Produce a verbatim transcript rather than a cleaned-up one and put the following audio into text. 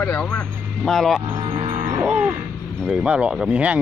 เดี๋ยวมา มาเลาะ โอ้เลยมาเลาะก็มีแห้ง